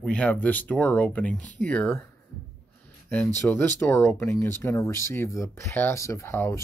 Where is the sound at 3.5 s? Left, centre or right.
Left.